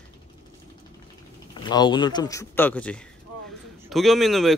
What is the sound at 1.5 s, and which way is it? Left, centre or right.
Speech, centre.